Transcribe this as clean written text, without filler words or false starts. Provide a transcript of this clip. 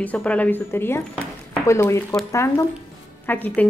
Para la bisutería, pues lo voy a ir cortando. Aquí tengo